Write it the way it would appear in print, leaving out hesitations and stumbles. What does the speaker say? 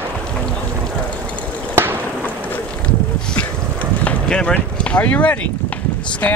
Okay, I'm ready. Are you ready? Stand.